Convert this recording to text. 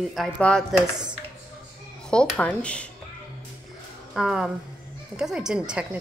I bought this hole punch. I guess I didn't technically.